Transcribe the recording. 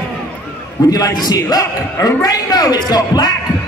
Would you like to see it? Look, a rainbow. It's got black,